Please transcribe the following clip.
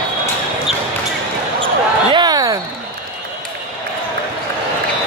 Bien.